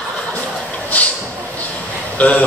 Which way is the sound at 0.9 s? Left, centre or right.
Left.